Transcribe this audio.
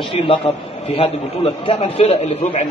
20 لقب في هذه البطولة، الثمان فرق اللي في ربع.